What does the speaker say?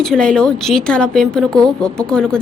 జూలైలో జీతాల పెంపునకు ఒప్పుకోలు.